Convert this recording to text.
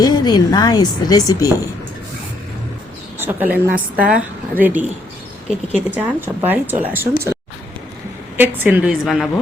Very nice recipe. সকালের নাস্তা ready. কে কে খেতে চান সবাই চলে আসুন। এক স্যান্ডউইচ বানাবো।